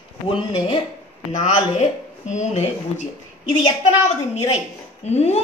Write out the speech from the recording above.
1 4 3 0. இது எத்தனாவது நிறை? 3.